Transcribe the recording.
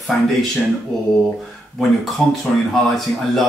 Foundation or when you're contouring and highlighting, I love